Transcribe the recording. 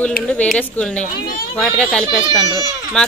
School నుండి వేరే స్కూల్ని వాటిగా కలిపేస్తున్నారు. మా.